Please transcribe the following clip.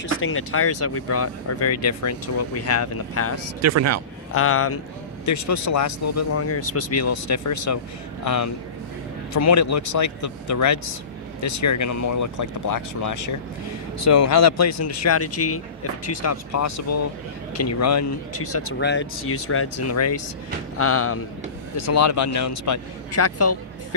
Interesting, the tires that we brought are very different to what we have in the past. Different how? They're supposed to last a little bit longer. It's supposed to be a little stiffer. So from what it looks like, the reds this year are going to more look like the blacks from last year. So how that plays into strategy, if a two-stop's possible, can you run two sets of reds, use reds in the race? There's a lot of unknowns, but track felt